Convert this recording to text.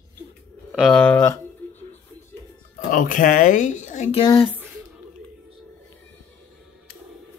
Okay, I guess.